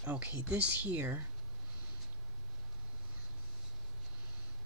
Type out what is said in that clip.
Okay, this here.